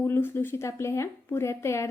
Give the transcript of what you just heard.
लुसलुशीत आपल्या ह्या पुऱ्या तयार.